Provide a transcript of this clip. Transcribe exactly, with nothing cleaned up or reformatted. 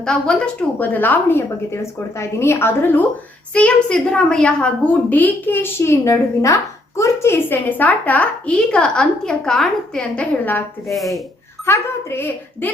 ಒಂದಷ್ಟು ಬದಲಾವಣೆಯ ಬಗ್ಗೆ ತಿಳಿಸ್ಕೊಡ್ತಾ ಇದ್ದೀನಿ. ಅದರಲ್ಲೂ ಸಿಎಂ ಸಿದ್ದರಾಮಯ್ಯ ಹಾಗೂ D K she ನಡುವಿನ ಕುರ್ಚಿ ಸೆಣಸಾಟ ಈಗ ಅಂತ್ಯ ಕಾಣುತ್ತೆ ಅಂತ ಹೇಳಲಾಗ್ತಿದೆ. ಹಾಗಾದ್ರೆ.